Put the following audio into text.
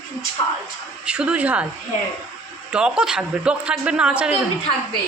ঝাল ঝাল। শুধু ঝাল? হ্যাঁ। টকও থাকবে, টক থাকবে না আচারে? এমনি থাকবে।